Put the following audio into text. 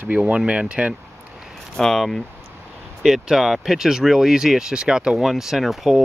To be a one-man tent. It pitches real easy. It's just got the one center pole.